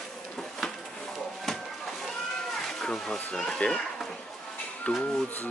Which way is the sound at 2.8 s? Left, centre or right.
Centre.